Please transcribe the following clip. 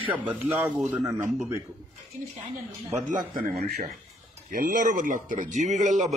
ಬದಲಾಗುವುದನ್ನ ನಂಬಬೇಕು. ಬದಲಾಗ್ತಾನೆ ಮನುಷ್ಯ, ಎಲ್ಲರೂ ಬದಲಾಗ್ತಾರೆ, ಜೀವಿಗಳೆಲ್ಲ.